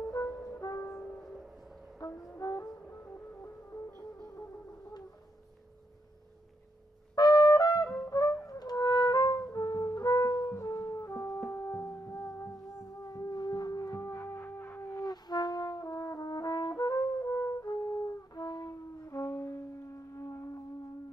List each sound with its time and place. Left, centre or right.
0.6 s music: left
1.2 s music: centre
2.0 s music: left
2.4 s music: left
4.2 s music: left
7.2 s trumpet: left
8.5 s music: left
13.1 s music: left
15.0 s brass instrument: left
19.0 s music: left